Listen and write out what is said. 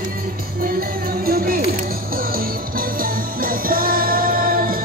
为了让我满分，活力满分满分。